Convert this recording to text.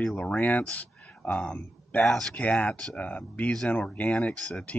Lowrance, Bass Cat, Beezen Organics,